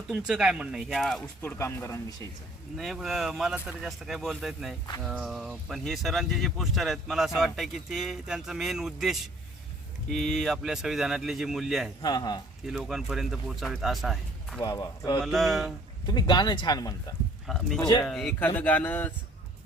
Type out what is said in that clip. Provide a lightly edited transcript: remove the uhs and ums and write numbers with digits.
तुमचं काय म्हणणं आहे ह्या ऊसतोड कामगारांविषयीचं? नाही, मला तर जास्त काही बोलता येत नाही, पण हे सरांचे जे पोस्टर आहेत, मला असं वाटतं की ते त्यांचा मेन उद्देश की आपल्या संविधानातले जे मूल्य आहेत हा हा ती लोकांपर्यंत पोहोचावेत असं आहे. वा वा. तर तुम्ही गाणं छान म्हणता. हा, मी हो, एखादं गाणं.